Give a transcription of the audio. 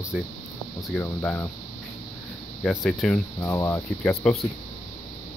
We'll see. Once we get on the dyno. You guys stay tuned. I'll keep you guys posted.